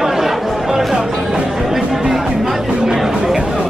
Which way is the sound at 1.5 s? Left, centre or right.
Centre.